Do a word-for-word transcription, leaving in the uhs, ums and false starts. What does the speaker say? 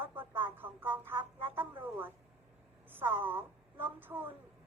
ลดบทบาทของกองทัพและตำรวจ สอง ล้มทุน